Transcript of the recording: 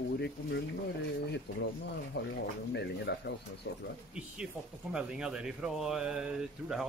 Bor i kommunen vår, i hytteområdene. Har du noen meldinger derfra, åssen det står til der? Ikke fått noen meldinger derifra. Jeg tror det har.